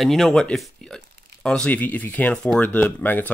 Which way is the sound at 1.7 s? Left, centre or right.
Left.